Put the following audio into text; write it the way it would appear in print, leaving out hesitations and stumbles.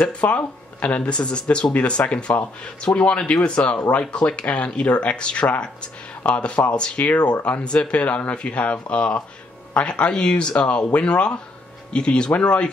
Zip file, and then this will be the second file. So what you want to do is right click and either extract the files here or unzip it. I don't know if you have, I use WinRAR. You could use WinRAR, you